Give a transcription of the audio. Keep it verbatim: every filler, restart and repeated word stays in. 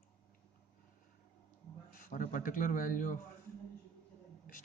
For a particular value of